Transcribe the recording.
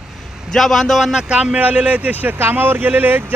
ज्या बांधवांना काम मिळालेलं आहे ते कामावर गेलेले आहेत.